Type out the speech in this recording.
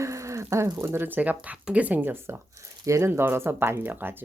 아유, 오늘은 제가 바쁘게 생겼어. 얘는 널어서 말려가지고.